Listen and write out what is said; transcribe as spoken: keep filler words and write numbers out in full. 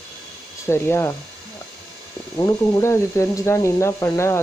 சரியா? உனக்கும் கூட அது தெரிஞ்சுதான் நீ என்ன பண்ண?